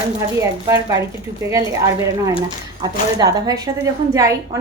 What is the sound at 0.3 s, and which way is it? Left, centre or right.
A woman's voice, centre.